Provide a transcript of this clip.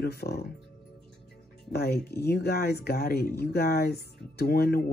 Beautiful. Like, you guys got it. You guys doing the